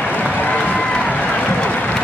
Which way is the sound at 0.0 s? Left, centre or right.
Left.